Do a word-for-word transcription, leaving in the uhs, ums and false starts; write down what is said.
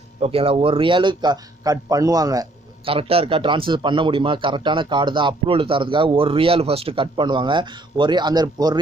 ஓகேங்களா? ஒரு ரியாலு க கட் பண்ணுவாங்க. கரெக்டாக இருக்கா, ட்ரான்ஸ்ஃபர் பண்ண முடியுமா, கரெக்டான கார்டு தான் அப்ரூவல் தரதுக்காக ஒரு ரியால் ஃபஸ்ட்டு கட் பண்ணுவாங்க. ஒரு அந்த ஒரு.